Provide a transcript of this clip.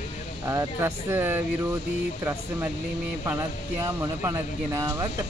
ත්‍රස්ත විරෝධී ත්‍රස්ත මැඩලීමේ පනත් තියා මොන පනත් ගෙනාවත්.